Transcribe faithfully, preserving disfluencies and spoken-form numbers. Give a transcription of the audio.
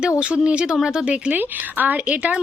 ওষুধ নিয়েছি, তোমরা তো দেখলেই। আর এটার।